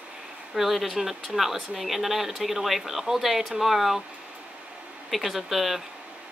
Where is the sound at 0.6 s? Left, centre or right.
Centre.